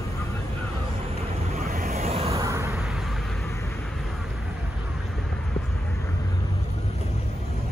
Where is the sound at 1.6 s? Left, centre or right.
Right.